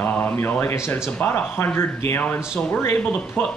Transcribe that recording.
You know, like I said, it's about 100 gallons, so we're able to put